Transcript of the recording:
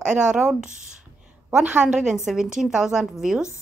At around 117,000 views.